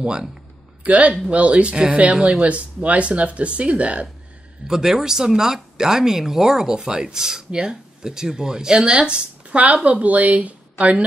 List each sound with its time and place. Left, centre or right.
0.0 s speech: centre
0.8 s a man's voice: right
2.1 s speech: centre
2.4 s speech: right
4.6 s speech: centre; by 11.1 s right